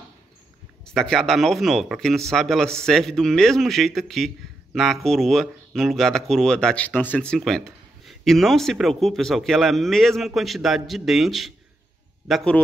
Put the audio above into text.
Essa daqui é a da 99. Para quem não sabe, ela serve do mesmo jeito aqui na coroa, no lugar da coroa da Titan 150. E não se preocupe, pessoal, que ela é a mesma quantidade de dente da coroa.